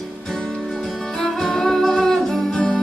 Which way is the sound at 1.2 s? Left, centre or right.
Centre.